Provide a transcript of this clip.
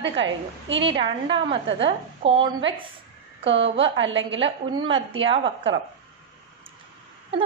അത് കഴിഞ്ഞു. ഇനി രണ്ടാമത്തത് കോൺവെക്സ് കേർവ് അല്ലെങ്കിൽ ഉന്മധ്യവക്രം എന്ന്.